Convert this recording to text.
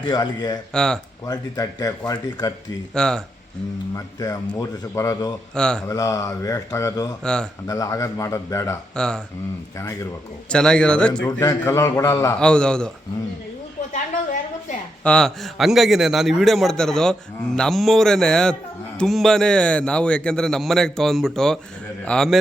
ಅಲ್ಲಿಗೆ ಕ್ವಾಲಿಟಿ ತಟ್ಟೆ, ಕ್ವಾಲಿಟಿ ಕತ್ತಿ. ಮತ್ತೆ 3 ದಿವಸಕ್ಕೆ ಬರೋದು, ಅವೆಲ್ಲ ವೇಸ್ಟ್ ಆಗೋದು, ಹಂಗೆಲ್ಲ ಆಗೋದು ಮಾಡೋದು ಬೇಡ. ಚೆನ್ನಾಗಿರ್ಬೇಕು. ಚೆನ್ನಾಗಿರೋದು. ದುಡ್ಡು ಕಲ್ಲಲ್ಲಿ ಕೊಡಲ್ಲ. ಹೌದೌದು. ಹಂಗಾಗಿನೇ ನಾನು ಈ ವಿಡಿಯೋ ಮಾಡ್ತಾ ಇರೋದು. ನಮ್ಮವರೇನೆ ತುಂಬಾನೇ ನಾವು, ಯಾಕೆಂದರೆ ನಮ್ಮ ಮನೆಗೆ ತೊಗೊಂಡ್ಬಿಟ್ಟು ಆಮೇಲೆ.